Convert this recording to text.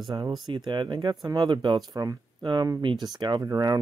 We'll see that. And got some other belts from me just scouting around.